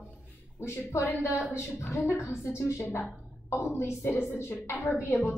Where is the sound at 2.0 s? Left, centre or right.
Left.